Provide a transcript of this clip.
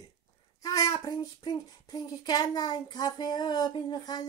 Ja, bring ich gerne einen Kaffee, oh, bin noch